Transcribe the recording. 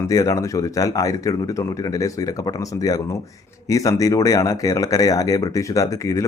ഏതാണെന്ന് ചോദിച്ചാൽ 1792 ശ്രീരംഗപട്ടണ സന്ധിയാകുന്നു. ഈ സന്ധിയിലൂടെയാണ് കേരളക്കരയാകെ ബ്രിട്ടീഷുകാർക്ക് കീഴിൽ